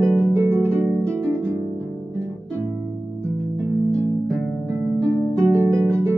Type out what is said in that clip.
(no speech)